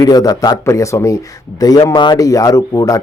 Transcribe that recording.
ವಿಡಿಯೋದ ತಾತ್ಪರ್ಯ ಸ್ವಾಮಿ, ದಯಮಾಡಿ ಯಾರು ಕೂಡ.